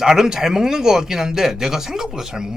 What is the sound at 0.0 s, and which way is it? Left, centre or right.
Speech, centre.